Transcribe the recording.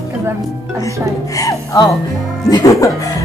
Because I'm shy. Oh.